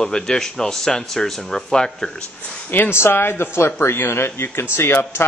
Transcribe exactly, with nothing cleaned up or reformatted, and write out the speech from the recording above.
Of additional sensors and reflectors. Inside the flipper unit, you can see up top.